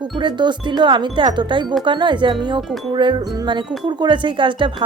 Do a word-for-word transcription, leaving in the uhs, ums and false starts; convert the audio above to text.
কুকুরের দোষ দিল। আমি তো এতটাই বোকা নয় যে আমিও কুকুরের মানে কুকুর করেছে এই কাজটা।